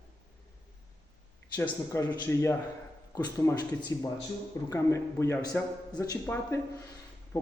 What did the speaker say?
Чесно кажучи, я костомашки ці бачив, руками боявся зачіпати.